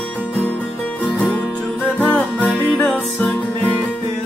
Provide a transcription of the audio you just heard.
मुटुले थाम्न नसक्ने।